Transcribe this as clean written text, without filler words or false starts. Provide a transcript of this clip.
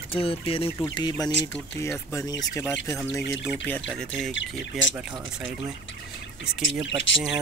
Pairing टूटी बनी, टूटी बनी। इसके बाद फिर हमने ये दो पेयर करे थे, एक ये पेयर बैठा हुआ साइड में, इसके ये पत्ते हैं।